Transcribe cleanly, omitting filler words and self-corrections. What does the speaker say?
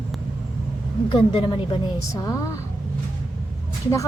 Ang ganda naman ni Vanessa.